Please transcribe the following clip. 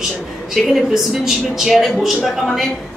সেখানে প্রেসিডেন্টশিপের চেয়ারে বসে থাকা মানে।